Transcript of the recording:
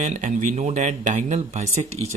And we know that diagonal bisect each